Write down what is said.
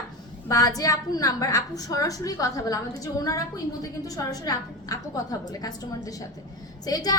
বা যে আপুর নাম্বার, আপু সরাসরি কথা বলে। আমাদের যে ওনার আপু ইমোতে কিন্তু সরাসরি আপু কথা বলে কাস্টমারদের সাথে। তো এটা।